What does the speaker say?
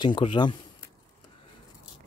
করলাম।